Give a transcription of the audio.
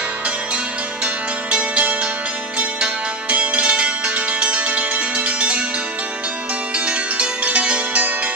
(no speech)